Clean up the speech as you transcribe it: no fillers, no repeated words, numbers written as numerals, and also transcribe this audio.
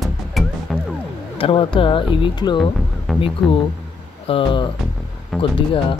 తర్వాత ఈ వీక్లో మీకు కొద్దిగా.